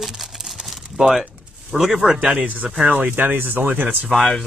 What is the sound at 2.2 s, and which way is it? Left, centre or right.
Speech, right.